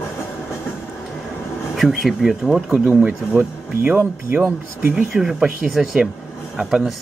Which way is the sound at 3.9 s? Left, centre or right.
Right.